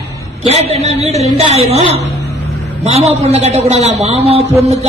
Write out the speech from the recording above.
கேட்டேன்னா வீடு 2000. மாமா பொண்ணை கட்டக்கூடாதா? மாமா பொண்ணுக்கு.